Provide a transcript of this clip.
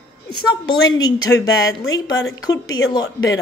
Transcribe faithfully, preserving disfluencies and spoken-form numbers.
It's not blending too badly, but it could be a lot better.